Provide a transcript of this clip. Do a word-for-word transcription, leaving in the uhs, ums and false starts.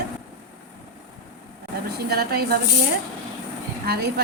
তারপর সিঙ্গারাটা এইভাবে দিয়ে আর এই।